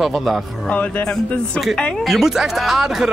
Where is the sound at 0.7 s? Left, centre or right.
Left.